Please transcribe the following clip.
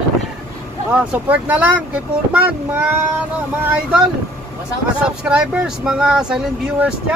Oh, support na lang kay Foreman, mga ano, mga idol, mga subscribers, mga silent viewers dyan.